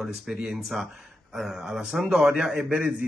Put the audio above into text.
L'esperienza alla Sampdoria e Berezino.